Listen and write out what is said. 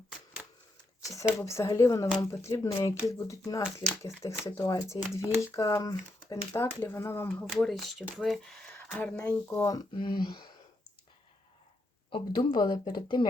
Чи це взагалі воно вам потрібно, і які будуть наслідки з тих ситуацій. Двійка пентаклів, вона вам говорить, щоб ви гарненько обдумували перед тим,